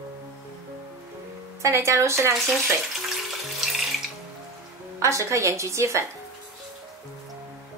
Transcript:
再来加入适量清水，20克盐焗鸡粉。